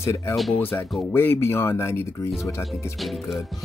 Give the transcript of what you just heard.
Elbows that go way beyond 90 degrees, which I think is really good.